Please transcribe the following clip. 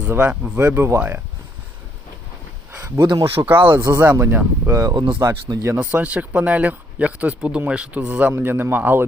ЗВ вибиває. Будемо шукали, заземлення однозначно є на сонячних панелях. Як хтось подумає, що тут заземлення нема, але